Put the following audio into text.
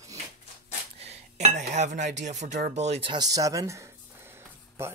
And I have an idea for durability test 7, but